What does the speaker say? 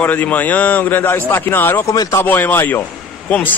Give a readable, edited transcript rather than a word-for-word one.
Agora de manhã, o grande Ailson tá aqui na área. Olha como ele tá boêmio aí, ó. Como